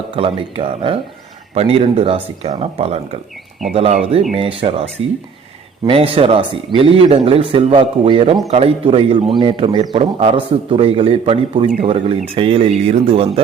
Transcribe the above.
கிழமைக்கான 12 ராசிக்கான பலன்கள். முதலாவது மேஷ ராசி. மேஷ ராசி வெளியிடங்களில் செல்வாக்கு உயரும், கலைத்துறையில் முன்னேற்றம் ஏற்படும், அரசு துறைகளில் பணிபுரிந்தவர்களின் செயலில் இருந்து வந்த